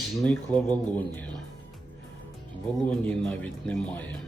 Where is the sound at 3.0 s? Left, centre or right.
Centre.